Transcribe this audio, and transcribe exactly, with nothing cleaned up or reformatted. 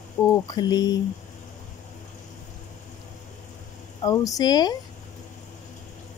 ओखली। औ से।